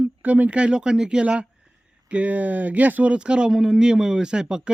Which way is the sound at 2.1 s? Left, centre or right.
Right.